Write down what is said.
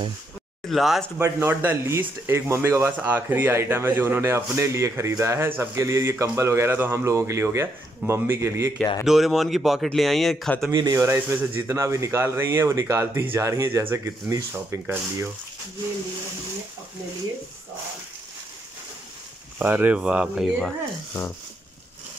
Last but not the least, एक mummy के पास आखिरी आइटम है जो उन्होंने अपने लिए खरीदा है। सबके लिए ये कंबल वगैरह तो हम लोगों के लिए हो गया, मम्मी के लिए क्या है? डोरेमोन की पॉकेट ले आई है, खत्म ही नहीं हो रहा है। इसमें से जितना भी निकाल रही है वो निकालती ही जा रही है, जैसे कितनी शॉपिंग कर ली हो। ये लिया हमने अपने लिए शॉल। अरे वाह भाई वाह। हाँ।